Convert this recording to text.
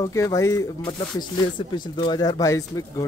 कि भाई मतलब पिछले से पिछले 2022 में।